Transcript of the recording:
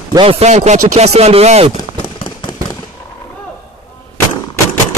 Yo, Frank, watch your castle on the right.